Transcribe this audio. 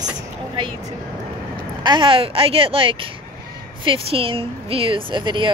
Oh, hi YouTube. I get like 15 views a video.